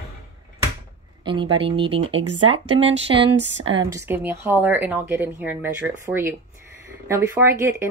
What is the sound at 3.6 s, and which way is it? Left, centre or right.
Speech, centre.